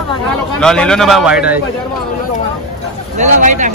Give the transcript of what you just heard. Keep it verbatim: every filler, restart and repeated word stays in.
लो ले लो ना भाई, व्हाइट है।